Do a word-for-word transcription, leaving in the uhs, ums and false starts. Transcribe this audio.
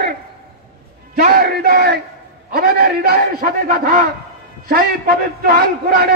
যার হৃদয় আমাদের হৃদয়ের সাথে কথা, সেই পবিত্র আল কোরআনে।